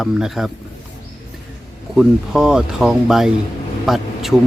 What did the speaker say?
นะครับ คุณพ่อทองใบ ปัดชุม